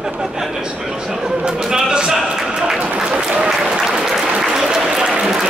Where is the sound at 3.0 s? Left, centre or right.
Centre.